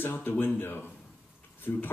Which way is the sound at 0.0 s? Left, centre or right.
Left.